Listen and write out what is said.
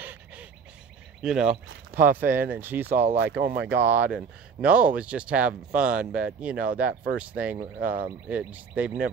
You know, puffing, and she's all like, oh my God. And Noah was just having fun, but you know, that first thing, they've never